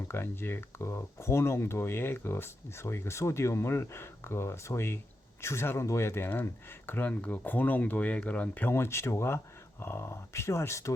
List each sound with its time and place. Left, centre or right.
0.1 s speech: left
8.7 s speech: left